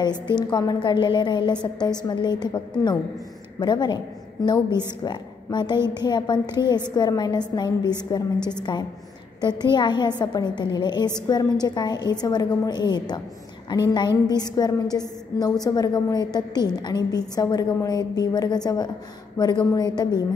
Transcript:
3 common काढलेले राहिलं 27मधले इथे फक्त 9, बरोबर आहे, 9 बी स्क्वेअर. मग आता इथे आपण 3 a square minus 9 b square म्हणजेच काय, तर 3 आहे असं आपण इथं लिहिलं. ए स्क्वेअर म्हणजे काय, एचं वर्गमूळ ए येतं आणि 9 बी स्क्वेअर म्हणजे 9चं वर्गमूळ येतं 3 आणि बीचा वर्गमूळ बी वर्गाचं वर्गमूळ येतं बी.